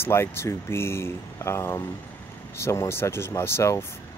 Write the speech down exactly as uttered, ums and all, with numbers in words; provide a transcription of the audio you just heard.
Like to be um, someone such as myself.